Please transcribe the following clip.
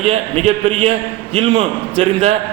மிகப்பெரிய இல்மு தெரிந்த.